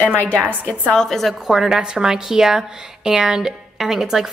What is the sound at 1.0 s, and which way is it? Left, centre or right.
Speech, centre.